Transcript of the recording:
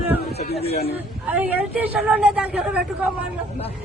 Health ఇష్యూలు దగ్గర పెట్టుకోమన్నా.